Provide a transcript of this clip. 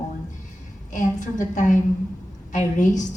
Own. And from the time I raised